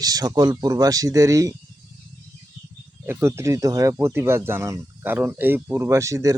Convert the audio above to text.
সকল প্রবাসীদেরই একত্রিত হয়ে প্রতিবাদ জানান, কারণ এই প্রবাসীদের।